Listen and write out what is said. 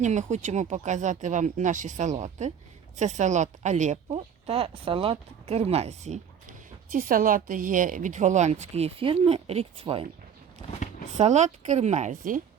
Ми хочемо показати вам наші салати. Це салат Алеппо та салат Кермезі. Ці салати є від голландської фірми Рікцвайн. Салат Кермезі.